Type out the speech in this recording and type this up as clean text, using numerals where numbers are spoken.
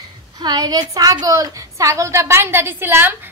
হায় রে ছাগল, ছাগলটা বাইন্দা দিছিলাম।